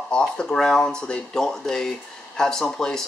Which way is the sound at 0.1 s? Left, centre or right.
Centre.